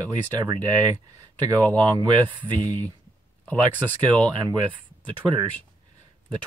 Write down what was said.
At least every day to go along with the Alexa skill and with the Twitters.